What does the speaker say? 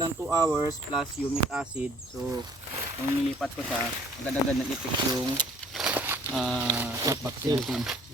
Ng 2 hours plus humic acid. So, nung nilipat ko siya, agad-agad nag-effect yung crop vaccine natin.